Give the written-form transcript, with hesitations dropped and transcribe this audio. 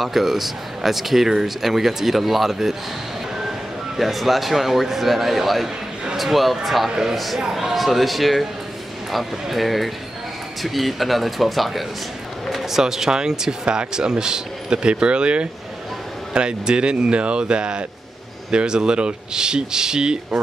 Tacos as caterers, and we got to eat a lot of it. Yeah, so last year when I worked this event, I ate like 12 tacos. So this year, I'm prepared to eat another 12 tacos. So I was trying to fax the paper earlier, and I didn't know that there was a little cheat sheet.